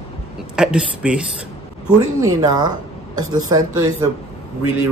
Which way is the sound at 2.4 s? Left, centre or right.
Centre.